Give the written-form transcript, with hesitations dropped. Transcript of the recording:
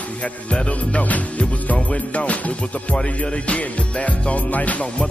We had to let them know it was going on. It was the party of the year and it lasts all night long.